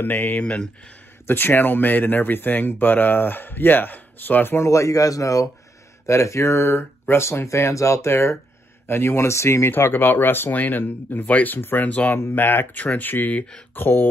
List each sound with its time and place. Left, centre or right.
0.0 s speech: left
0.4 s speech: left
1.2 s speech: left
4.6 s speech: left
6.0 s speech: left
9.7 s speech: left
12.2 s speech: left
13.7 s speech: left